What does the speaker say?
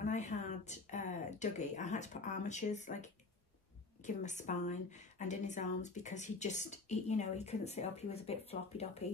When I had Dougie, I had to put armatures, like give him a spine and in his arms, because he just, you know, he couldn't sit up. He was a bit floppy doppy.